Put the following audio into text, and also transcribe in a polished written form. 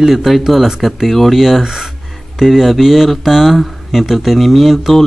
Le trae todas las categorías: TV abierta, entretenimiento,